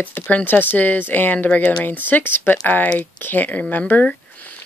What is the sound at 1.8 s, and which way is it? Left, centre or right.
Speech, left.